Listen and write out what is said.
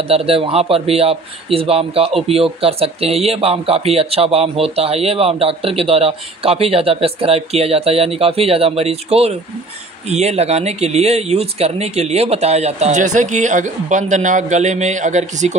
दर्द है वहाँ पर भी आप इस बाम का उपयोग कर सकते हैं। ये बाम काफ़ी अच्छा बाम होता है। ये बाम डॉक्टर के द्वारा काफ़ी ज़्यादा प्रेस्क्राइब किया जाता है, यानी काफ़ी ज़्यादा मरीज को ये लगाने के लिए, यूज़ करने के लिए बताया जाता है। जैसे कि बंद नाक, गले में अगर किसी को।